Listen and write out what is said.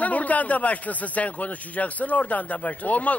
Buradan da başlasın sen konuşacaksın, oradan da başlasın. Olmaz.